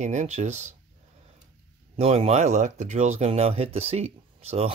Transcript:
Inches. Knowing my luck, the drill's going to now hit the seat. So.